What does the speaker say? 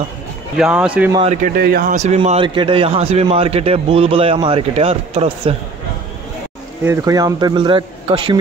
यहाँ से भी मार्केट है, यहाँ से भी मार्केट है, यहाँ से भी मार्केट है, भूल भुलैया मार्केट है हर तरफ से। ये देखो यहाँ पे मिल रहा है।